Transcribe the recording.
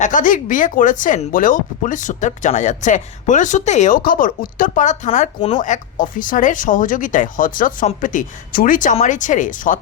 একাধিক বিয়ে করেছেন বলেও পুলিশ সূত্রে জানা যাচ্ছে। পুলিশ সূত্রে এও খবর, উত্তরপাড়া থানার কোনো এক অফিসারের সহযোগিতায় হজরত সম্প্রতি চুরি চামারি ছেড়ে সৎ